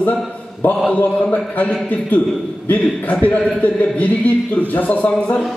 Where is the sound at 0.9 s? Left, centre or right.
Left.